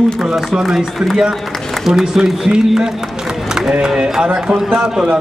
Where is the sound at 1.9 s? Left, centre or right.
Centre.